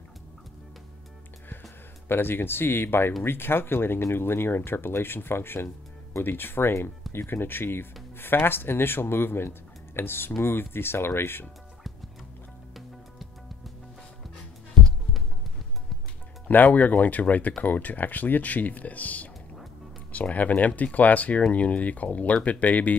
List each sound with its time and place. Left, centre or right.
2.0 s speech: left
16.4 s speech: left